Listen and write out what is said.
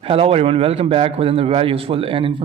Hello everyone, welcome back with another very useful and informative.